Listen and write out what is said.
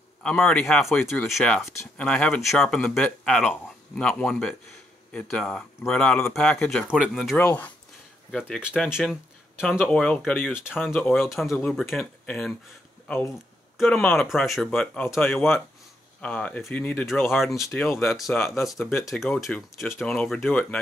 I'm already halfway through the shaft, and I haven't sharpened the bit at all. Not one bit. It right out of the package, I put it in the drill. Got the extension, tons of oil, got to use tons of oil, tons of lubricant, and a good amount of pressure. But I'll tell you what, if you need to drill hardened steel, that's the bit to go to. Just don't overdo it.